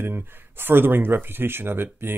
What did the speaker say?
In furthering the reputation of it being.